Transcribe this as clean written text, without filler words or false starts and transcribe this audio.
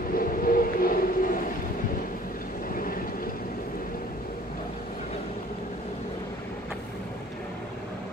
(no speech)